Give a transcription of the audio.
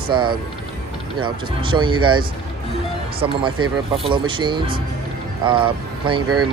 You know, just showing you guys some of my favorite Buffalo machines, playing very